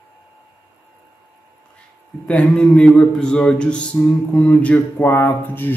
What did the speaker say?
E terminei o episódio 5 no dia 4 de